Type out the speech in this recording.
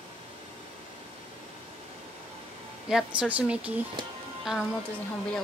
Yep, search for Mickey. Walt Disney Home Video.